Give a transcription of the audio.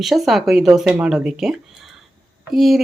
ನಿಮಿಷ ಸಾಕು ಈ ದೋಸೆ ಮಾಡೋದಕ್ಕೆ. ಈ.